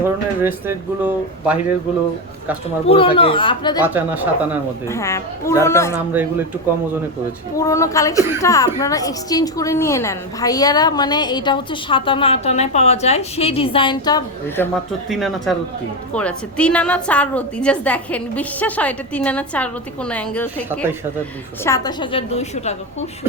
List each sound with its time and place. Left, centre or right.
0.0 s speech: centre
2.8 s a woman's voice: centre
3.8 s a woman's voice: centre
4.9 s a woman's voice: centre
7.5 s a woman's voice: centre